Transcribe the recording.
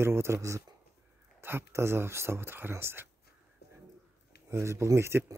Отырғызып, тап таза қылып ұстап отыр, қараңыздар. Өзі бұл мектеп.